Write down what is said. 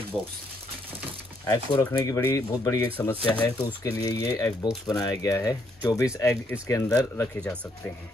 Box egg को रखने की बहुत बड़ी एक समस्या है, तो उसके लिए ये एग बॉक्स बनाया गया है। 24 एग इसके अंदर रखे जा सकते हैं।